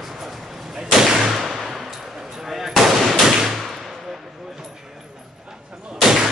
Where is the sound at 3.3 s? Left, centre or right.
Centre.